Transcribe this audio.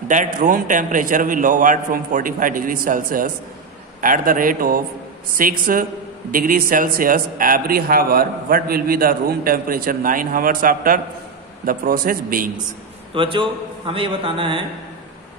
That room temperature will lowered from 45 degree Celsius at the rate of 6 degree Celsius every hour. What will be the room temperature 9 hours after the process begins? तो बच्चों, हमें ये बताना है।